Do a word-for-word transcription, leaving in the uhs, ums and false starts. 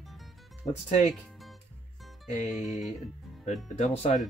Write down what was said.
Let's take a, a, a double-sided